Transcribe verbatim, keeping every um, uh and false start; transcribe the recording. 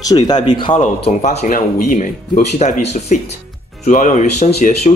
治理代币 Calo 总发行量五亿枚，游戏代币是 F E T，主要用于升学休。